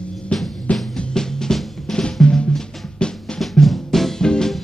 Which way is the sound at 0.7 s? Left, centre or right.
Left.